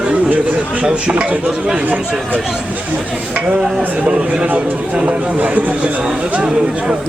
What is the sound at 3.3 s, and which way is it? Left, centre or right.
Speech, right.